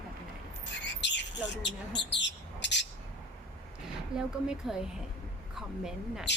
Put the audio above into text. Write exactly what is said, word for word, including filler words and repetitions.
แบบไหน เราดูเนื้อหา แล้วก็ไม่เคยเห็นคอมเมนต์ไหน